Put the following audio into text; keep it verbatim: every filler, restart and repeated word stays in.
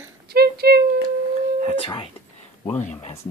Choo-choo. That's right. William has